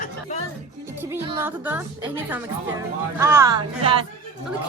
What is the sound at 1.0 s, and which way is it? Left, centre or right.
A woman's voice, centre.